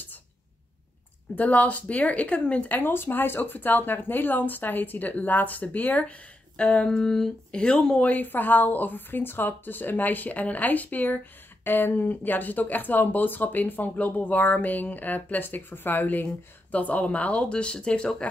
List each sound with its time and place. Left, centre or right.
1.3 s speech: left
2.8 s speech: left; by 8.1 s centre
8.1 s speech: left